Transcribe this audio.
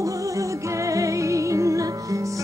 Again.